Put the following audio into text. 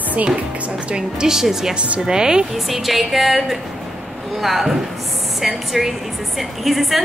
Sink, because I was doing dishes yesterday. You see, Jacob loves sensory, he's a